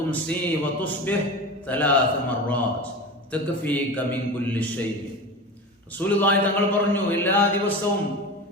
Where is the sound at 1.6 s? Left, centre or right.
Centre.